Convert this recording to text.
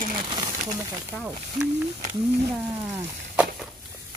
Como cacao. Mira.